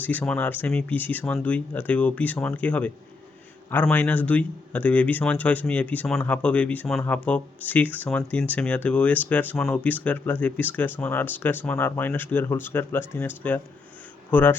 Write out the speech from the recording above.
সমান আর সেমি, পিসি সমান 2, অতএব ওপি সমান কী হবে? আর মাইনাস 2। অতএব এবি সমান 6 সেমি, এপি সমান half of AB সমান half of 6 সমান 3 সেমি। অতএব ও স্কোয়ার সমান OP square plus AP square সমান আর স্কোয়ার সমান আর মাইনাস 2 এর whole square plus 3 square, 4 আর।